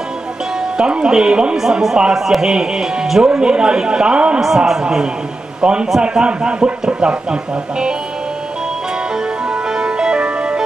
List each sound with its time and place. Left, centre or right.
0.7 s speech: centre
1.6 s speech: centre
9.5 s music: centre